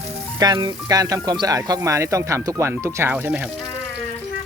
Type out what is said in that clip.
การทำความสะอาดคอกม้านี่ต้องทำทุกวันทุกเช้าใช่ไหมครับ ถ้า